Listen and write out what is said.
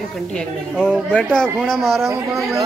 ओ बेटा खूणा मारा में पण।